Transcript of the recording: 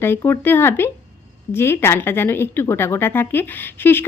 করতে হবে যে ডালটা যেন একটু গোটা গোটা থাকে। শেষ।